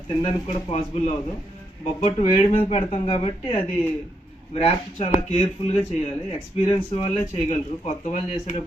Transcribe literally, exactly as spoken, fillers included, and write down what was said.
తినడానికి కూడా పాసిబుల్ అవ్వదు. బొబ్బట్టు వేడి మీద పెడతాం కాబట్టి అది వ్రాప్ చాలా కేర్ఫుల్గా చేయాలి. ఎక్స్పీరియన్స్ వాళ్ళే చేయగలరు, కొత్త వాళ్ళు చేసేటప్పుడు.